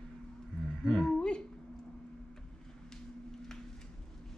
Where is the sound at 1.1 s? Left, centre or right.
Left.